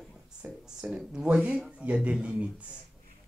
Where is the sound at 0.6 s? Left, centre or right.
Centre.